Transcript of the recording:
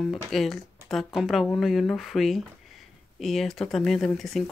Está compra uno y uno free. Y esto también es de 25.